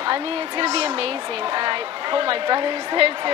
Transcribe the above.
I mean, it's going to be amazing, and I hope my brother's there too.